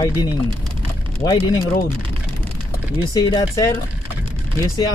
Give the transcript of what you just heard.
Widening road. You see that, sir? You see?